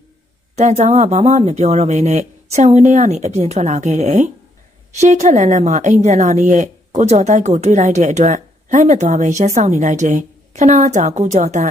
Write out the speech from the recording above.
တန်ချောင်းကဘာမှမပြောတော့ဘဲနဲ့ခြံဝင်းထဲကနေအပြင်ထွက်လာခဲ့တယ်။ရှေ့ခက်လန်းလန်းမှာအိမ်ပြန်လာနေတဲ့ကိုကျော်တိုက်ကိုတွေ့လိုက်တဲ့အတွက်လိုက်မသွားပဲရက်ဆောင်နေလိုက်တယ်။ခဏကြာကိုကျော်တိုက်